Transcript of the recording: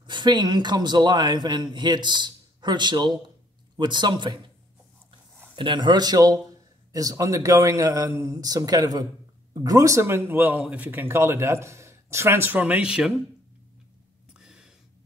Thing comes alive and hits Herschel with something. And then Herschel is undergoing some kind of a gruesome and, well, if you can call it that, transformation.